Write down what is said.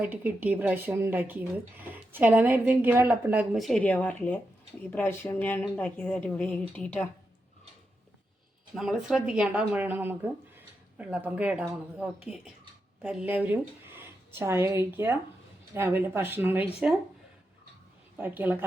ആയിട്ട് കിട്ടി ഈ പ്രാവശ്യം ഉണ്ടാക്കിയത്. ചില നേരത്തെ എനിക്ക് വെള്ളപ്പം ഉണ്ടാക്കുമ്പോൾ ശരിയാവാറില്ല. ഈ പ്രാവശ്യം ഞാൻ ഉണ്ടാക്കിയത് അടിപൊളിയായി കിട്ടിയിട്ടോ. നമ്മൾ ശ്രദ്ധിക്കാണ്ടാകുമ്പോഴാണ് നമുക്ക് വെള്ളപ്പം കേടാവണത്. ഓക്കെ, അപ്പം എല്ലാവരും ചായ കഴിക്കുക, രാവിലെ ഭക്ഷണം കഴിച്ച് ബാക്കിയുള്ള.